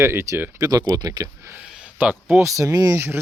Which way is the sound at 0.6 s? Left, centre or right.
Right.